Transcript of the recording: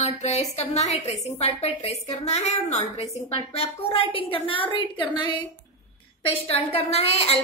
Trace करना है, tracing part पे ट्रेस करना है और non tracing part पे आपको राइटिंग करना है और रीड करना है। पेज टर्न करना है।